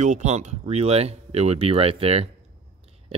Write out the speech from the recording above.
Fuel pump relay, it would be right there. And